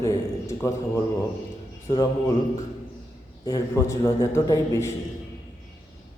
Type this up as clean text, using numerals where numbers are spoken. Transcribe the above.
একটি কথা বলবো, সূরা মুলক এর ফজিলত এতটাই বেশি।